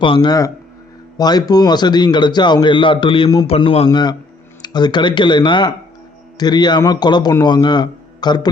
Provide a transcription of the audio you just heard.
வாய்ப்பும் வசதியும் கிடைச்சா அவங்க எல்லா அட்டூழியமும் பண்ணுவாங்க. அது கிடைக்கலைன்னா தெரியாமல் கொலை பண்ணுவாங்க.